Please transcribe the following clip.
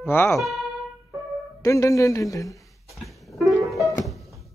Wow. Dun dun dun dun dun.